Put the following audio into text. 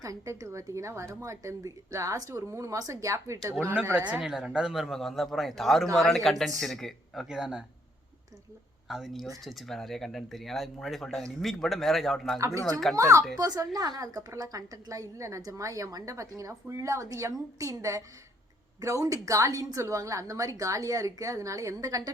Content பார்த்தீங்கன்னா வரமாட்டேங்குது. Last ஒரு 3 மாசம் கேப் விட்டது. ஒன்றும் பிரச்சனை இல்லை. ரெண்டாவது மருமகன் வந்த அப்புறம் தாறுமாறான கண்டென்ட்ஸ் இருக்கு. ஓகே தானே? தெரியல. அது நீ யோசிச்சு வச்சுப்ப, நிறைய கண்டென்ட் தெரியும். ஏன்னா அதுக்கு முன்னாடி சொல்லிட்டாங்க, நிம்மிக்கு மட்டும் மேரேஜ் ஆகட்டும், நாங்கள் அப்படி சும்மா கண்டென்ட். அப்போ சொன்ன. ஆனா அதுக்கப்புறம்லாம் கண்டென்ட்லாம் இல்ல. நிஜமா என் மண்டை பாத்தீங்கன்னா ஃபுல்லா வந்து எம்டி, இந்த கிரவுண்டு காலின்னு சொல்லுவாங்களே அந்த மாதிரி காலியா இருக்கு. அதனால எந்த கண்டென்ட்.